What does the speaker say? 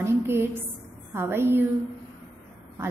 Morning kids, how are you?